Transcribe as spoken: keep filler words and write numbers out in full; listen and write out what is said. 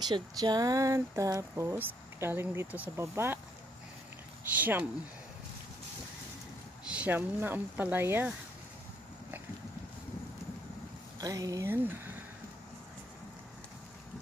Siya dyan. Tapos, galing dito sa baba. Siyam. Siyam na ampalaya. Ayan.